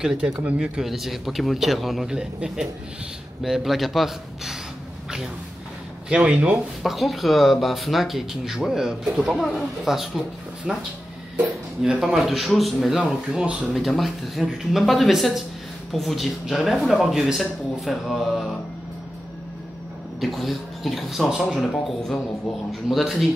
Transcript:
Qu'elle était quand même mieux que les séries Pokémon Care en anglais. Mais blague à part, rien. Rien au Hino. Par contre, Fnac et King Jouet, plutôt pas mal. Hein. Enfin, surtout Fnac. Il y avait pas mal de choses, mais là, en l'occurrence, Megamarkt, rien du tout. Même pas de V7, pour vous dire. J'aurais bien voulu avoir du V7 pour faire découvrir, pour qu'on découvre ça ensemble. Je n'ai pas encore ouvert, on va voir. Hein. Je vais demander à Trading.